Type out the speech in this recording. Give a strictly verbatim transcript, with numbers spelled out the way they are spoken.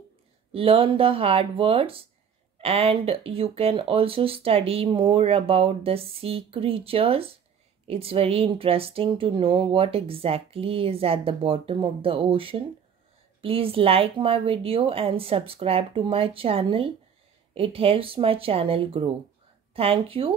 Learn the hard words, and you can also study more about the sea creatures. It's very interesting to know what exactly is at the bottom of the ocean. Please like my video and subscribe to my channel. It helps my channel grow. Thank you.